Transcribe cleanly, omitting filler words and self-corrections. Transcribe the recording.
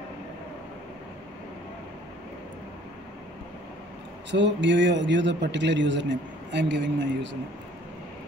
So give the particular username. I am giving my username.